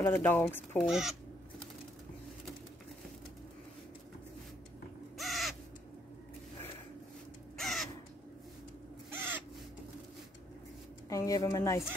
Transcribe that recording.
Of the dog's pool. And give them a nice